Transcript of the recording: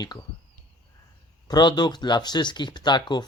Produkt dla wszystkich ptaków.